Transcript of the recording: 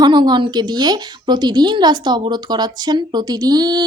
জনগণকে দিয়ে প্রতিদিন রাস্তা অবরোধ করাচ্ছেন, প্রতিদিন।